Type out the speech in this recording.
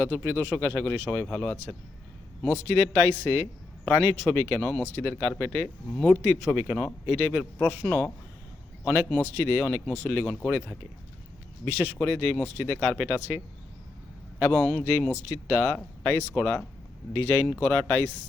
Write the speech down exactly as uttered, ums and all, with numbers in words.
তো প্রিয় দর্শক, আশা করি সবাই ভালো আছেন। মসজিদের টাইসে প্রাণীর ছবি কেন, মসজিদের কার্পেটে মূর্তির ছবি কেন, এই টাইপের প্রশ্ন অনেক মসজিদে অনেক মুসল্লিগণ করে থাকে। বিশেষ করে যেই মসজিদে কার্পেট আছে এবং যেই মসজিদটা টাইলস করা, ডিজাইন করা টাইলস।